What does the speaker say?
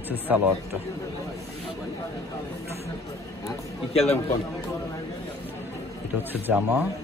হচ্ছে সালোয়ারটা, এটা হচ্ছে জামা।